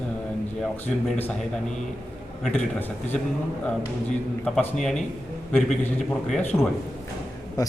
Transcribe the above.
जे oxygen beds आहेत आणि व्हेंटिलेटर्स आहेत, त्याच्यातून जी तपासणी आणि व्हेरिफिकेशनची प्रक्रिया सुरू आहे.